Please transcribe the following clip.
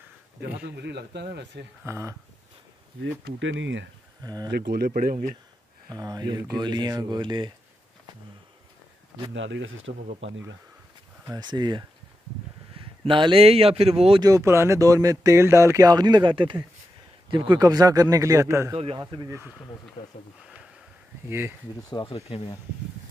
जहाँ तक मुझे लगता है ना वैसे, हाँ, ये टूटे नहीं है, ये गोले पड़े होंगे। हाँ, ये गोलियाँ गोले, ये नाले का सिस्टम होगा पानी का। हाँ सही है, नाले या फिर वो जो पुराने दौर में तेल डाल के आग नहीं लगाते थे जब कोई कब्जा करने के लिए आता था। और यहाँ से भी ये सिस्टम हो सकता है ऐसा कुछ। ये जो सुराख रखे हुए हैं।